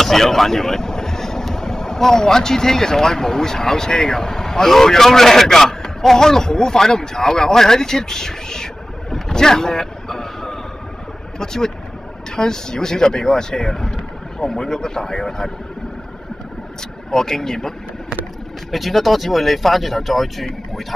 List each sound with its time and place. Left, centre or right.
0.0 s speech: centre
9.1 s vehicle: centre
11.3 s speech: centre
17.1 s speech: centre
18.7 s speech: centre